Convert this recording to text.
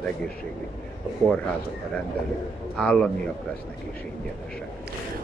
Egészségügy, a kórházak, a rendelők államiak lesznek és ingyenesek.